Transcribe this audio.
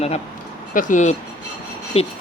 นะครับ ก็คือ ปิด